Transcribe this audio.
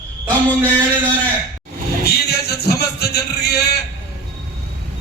ತಮ್ಮ ಮುಂದೆ ಹೇಳಿದ್ದಾರೆ. ಈ ದೇಶದ ಸಮಸ್ತ ಜನರಿಗೆ.